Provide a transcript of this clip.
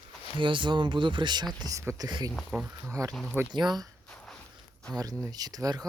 Я з вами буду прощатись потихеньку. Гарного дня, гарного четверга.